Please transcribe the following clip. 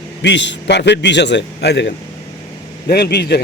20 perfect 20 আছে। এই দেখেন, দেখেন 20 দেখেন।